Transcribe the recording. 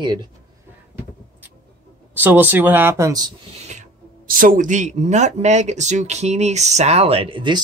So we'll see what happens. So the nutmeg zucchini salad. This